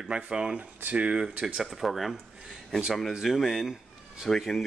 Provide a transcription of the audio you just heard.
My phone to accept the program, and so I'm going to zoom in so we can